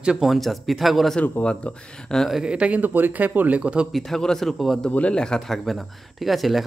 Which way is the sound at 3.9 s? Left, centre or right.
Centre.